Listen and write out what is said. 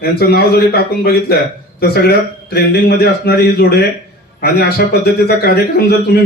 यांचं नाव जरी टाकून बघितलं तर सगळ्यात ट्रेंडिंगमध्ये असणारी ही जोडी आहे. आणि अशा पद्धतीचा कार्यक्रम जर तुम्ही